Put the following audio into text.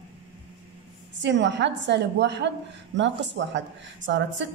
س 1 سالب 1 ناقص 1 صارت 6.